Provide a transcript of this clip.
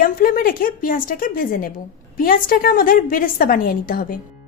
Medium ফ্লেমে রেখে পেঁয়াজটাকে ভেজে নেব। পেঁয়াজটাকে আমাদের বেরেস্তা বানিয়ে নিতে হবে।